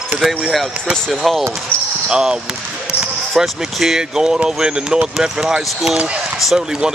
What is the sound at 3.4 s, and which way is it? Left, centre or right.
Speech, centre.